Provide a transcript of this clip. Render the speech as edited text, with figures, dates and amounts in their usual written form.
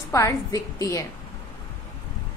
Parts दिखती है।